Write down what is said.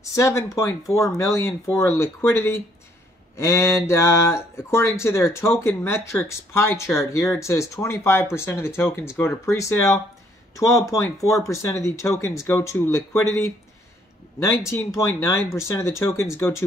7.4 million for liquidity. And according to their Tokenmetrics pie chart here, it says 25% of the tokens go to presale, 12.4% of the tokens go to liquidity, 19.9% of the tokens go to